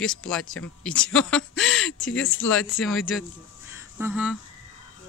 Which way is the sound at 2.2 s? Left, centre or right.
Left.